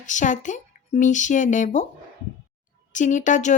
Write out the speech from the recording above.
একসাথে মিশিয়ে নেব। চিনিটা।